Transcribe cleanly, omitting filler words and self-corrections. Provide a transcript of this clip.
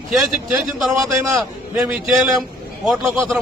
చేసిన తర్వాత అయినా మేము ఇది చేయలేం, ఓట్ల కోసం.